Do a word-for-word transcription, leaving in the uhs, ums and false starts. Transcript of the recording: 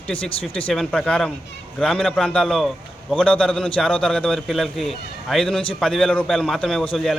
Fifty six fifty seven ప్రకారం గ్రామీణ ప్రాంతాల్లో ఒకటో తరగతి నుంచి ఆరో తరగతి వరకు పిల్లలకి ఐదు నుంచి పదివేల రూపాయలు మాత్రమే వసూలు చేయాలని.